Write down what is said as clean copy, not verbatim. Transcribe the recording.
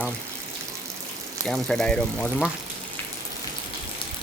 કેમ છે ડાયરો, મોજમાં?